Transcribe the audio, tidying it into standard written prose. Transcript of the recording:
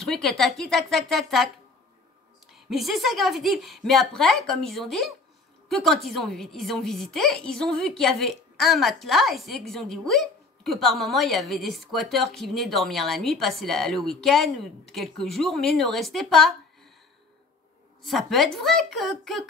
Truc et tac, tac, tac, tac, tac. Mais c'est ça qui m'a fait dire. Mais après, comme ils ont dit, que quand ils ont visité, ils ont vu qu'il y avait un matelas, et c'est qu'ils ont dit oui, que par moment, il y avait des squatteurs qui venaient dormir la nuit, passer le week-end ou quelques jours, mais ne restaient pas. Ça peut être vrai que.